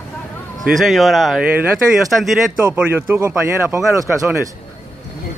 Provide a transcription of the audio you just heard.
Sí, señora, en este video está en directo por YouTube, compañera. Ponga los calzones.